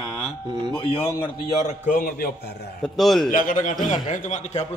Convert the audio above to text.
Mbok yo ngerti yo rego, ngerti yo barang. Betul. Lah kadang-kadang harganya cuma 30.